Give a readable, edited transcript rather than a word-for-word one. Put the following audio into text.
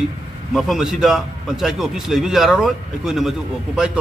ꯃꯐꯝ ꯑꯁꯤꯗ ꯄꯟꯆꯥꯌꯠꯀꯤ ꯑꯣꯐꯤꯁ ꯂꯩꯕ ꯌꯥꯔꯔꯣꯏ꯫ ꯑꯩꯈꯣꯏꯅ ꯃꯗꯨ ꯑꯣꯀꯨꯄꯥꯏ ꯇꯧ꯫